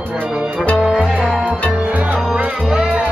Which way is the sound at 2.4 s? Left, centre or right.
Centre.